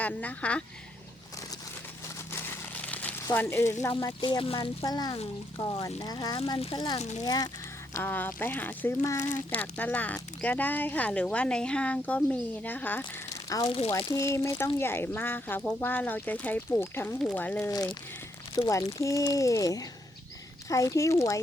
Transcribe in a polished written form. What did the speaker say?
กันนะคะ ก่อนอื่นเรามาเตรียมมันฝรั่งก่อนนะคะ มันฝรั่งเนี้ย ไปหาซื้อมาจากตลาดก็ได้ค่ะ หรือว่าในห้างก็มีนะคะ เอาหัวที่ไม่ต้องใหญ่มากค่ะ เพราะว่าเราจะใช้ปลูกทั้งหัวเลย ส่วนที่ ใครที่หัว